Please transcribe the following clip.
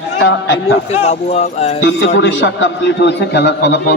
1-1। মুহূর্তে বাবুয়া তিনটে করে শট কমপ্লিট হয়েছে, খেলার ফলাফল।